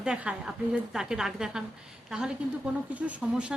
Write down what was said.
দেখায়, আপনি যদি তাকে রাগ দেখান, তাহলে কিন্তু কোনো কিছু সমস্যা।